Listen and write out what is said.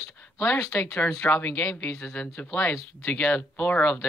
Players take turns dropping game pieces into place to get 4 of